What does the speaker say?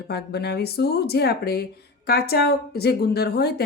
પાક બનાવીશું, જે આપણે કાચા જે ગુંદર હોય.